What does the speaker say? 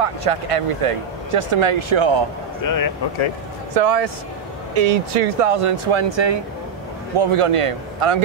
Fact check everything, just to make sure. Yeah, okay. So ISE 2020, what have we got new? And I'm